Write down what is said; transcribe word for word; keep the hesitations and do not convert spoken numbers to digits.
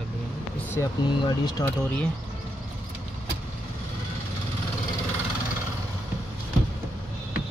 इससे अपनी गाड़ी स्टार्ट हो रही है।